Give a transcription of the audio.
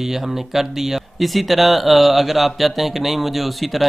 ये हमने कर दिया। इसी तरह अगर आप चाहते हैं कि नहीं मुझे उसी तरह।